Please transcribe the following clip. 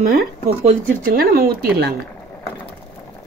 நம்ம இப்போ கொதிச்சிருச்சுங்க, நம்ம ஊற்றிடலாங்க.